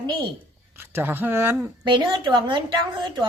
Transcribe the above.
นี่ จะหื้อ เป๋นหื้อตั๋วเงินต้องหื้อตั๋ว